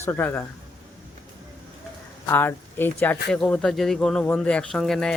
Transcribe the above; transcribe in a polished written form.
টাকা। আর এই চারটে কবুতর যদি কোনো বন্ধু একসঙ্গে নেয়।